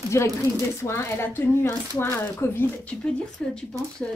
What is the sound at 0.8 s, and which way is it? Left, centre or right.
Speech, left.